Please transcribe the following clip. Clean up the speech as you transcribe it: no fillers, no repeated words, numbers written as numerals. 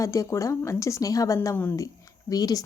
మధ్య కూడా మంచి స్నేహబంధం ఉంది. వీరి.